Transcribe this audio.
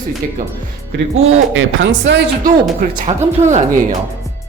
수 있게끔. 그리고 예, 방 사이즈도 뭐 그렇게 작은 편은 아니에요.